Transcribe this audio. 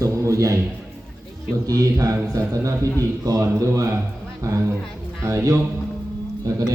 สงฆ์หมู่ใหญ่ เมื่อกี้ทางศาสนพิธีกรหรือว่าทางทายก ก็ได้